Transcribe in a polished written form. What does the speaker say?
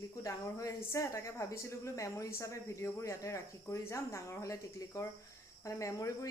টিকলিকো ডাঙৰ হৈ আহিছে, তাকে ভাবিছিলোঁ বোলো মেমৰি হিচাপে ভিডিঅ'বোৰ ইয়াতে ৰাখি কৰি যাম। ডাঙৰ হ'লে টিকলিকৰ মানে মেমৰিবোৰ।